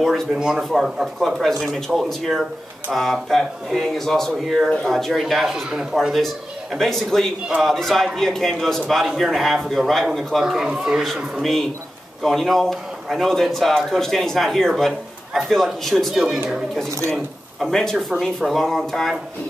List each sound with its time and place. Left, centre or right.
0.0 s a man's voice: centre
6.1 s a man's voice: centre
10.4 s speech: centre
12.2 s a man's voice: centre